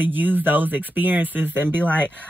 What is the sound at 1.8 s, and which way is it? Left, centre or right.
Speech, left.